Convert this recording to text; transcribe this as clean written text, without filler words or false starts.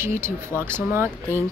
To Fluxmock, thank